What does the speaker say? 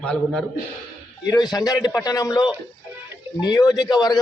పాల్గొన్నారు. ఈరోజు సంగారెడ్డి పట్టణంలో నియోజకవర్గ.